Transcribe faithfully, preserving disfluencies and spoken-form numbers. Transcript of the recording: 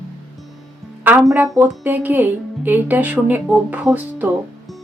আমরা প্রত্যেকেই এইটা শুনে অভ্যস্ত।